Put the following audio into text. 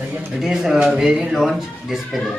It is a very large display.